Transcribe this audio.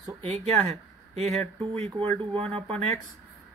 सो ए क्या है? ए है 2 equal to 1 upon x।